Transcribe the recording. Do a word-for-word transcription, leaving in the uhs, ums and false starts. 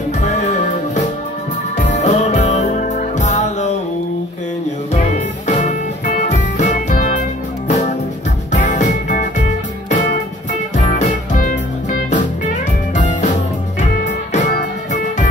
Man. Oh no, how low can you go?